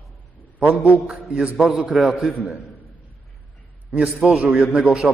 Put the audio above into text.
Pan Bóg jest bardzo kreatywny. Nie stworzył jednego